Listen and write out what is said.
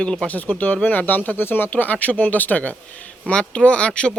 এগুলো পারচেস করতে পারবেন। আর দাম থাকতেছে মাত্র 850 টাকা, মাত্র 800।